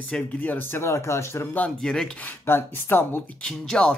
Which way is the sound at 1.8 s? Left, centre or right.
Centre.